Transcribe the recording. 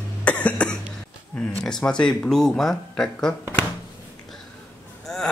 यसमा चाहिँ ब्लूमा ट्याक्क।